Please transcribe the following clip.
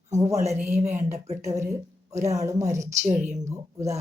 നമുക്ക് വളരെ വേണ്ടപ്പെട്ടവർ ഒരാൾ മരിച്ചു കഴിയുമ്പോൾ.